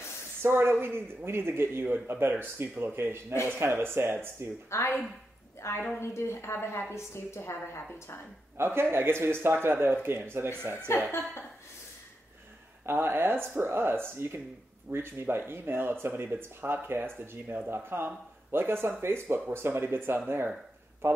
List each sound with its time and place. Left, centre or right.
0.4 s speech: right
4.6 s a woman's voice: left
8.5 s speech: right
12.8 s speech: right